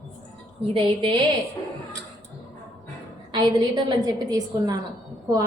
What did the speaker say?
ఇదైతే 5 లీటర్లు అని చెప్పి తీసుకున్నాను.